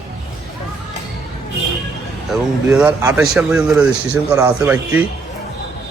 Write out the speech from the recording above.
এবং 2028 সাল পর্যন্ত রেজিস্ট্রেশন করা আছে বাইকটি।